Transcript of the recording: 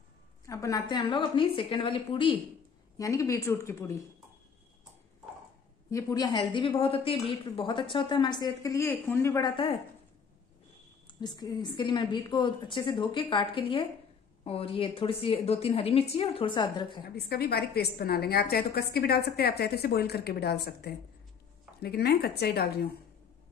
अब बनाते हैं हम लोग अपनी सेकंड वाली पूड़ी, यानी कि बीट रूट की पूड़ी। ये पूड़ियाँ हेल्दी भी बहुत होती है, बीट बहुत अच्छा होता है हमारी सेहत के लिए, खून भी बढ़ाता है। इसके लिए मैंने बीट को अच्छे से धो के काट के लिए, और ये थोड़ी सी 2-3 हरी मिर्ची और थोड़ा सा अदरक है। अब इसका भी बारीक पेस्ट बना लेंगे। आप चाहे तो कस के भी डाल सकते हैं, आप चाहे तो इसे बॉईल करके भी डाल सकते हैं, लेकिन मैं कच्चा ही डाल रही हूँ।